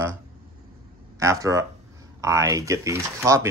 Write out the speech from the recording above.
After I get these copied.